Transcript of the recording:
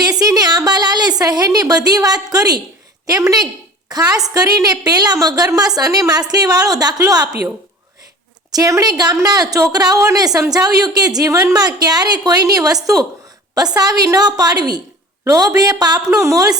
બેસીને આંબાલાલે શહેરની બધી વાત કરી. તેમણે ખાસ કરીને પેલા મગરમચ્છ અને માછલીવાળો દાખલો આપ્યો, જેમણે ગામના છોકરાઓને સમજાવ્યું કે જીવનમાં ક્યારેય કોઈની વસ્તુ પસાવી ન પાડવી. લોભ એ પાપનું મૂળ.